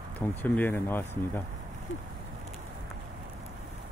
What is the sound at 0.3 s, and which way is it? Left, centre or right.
Speech, centre.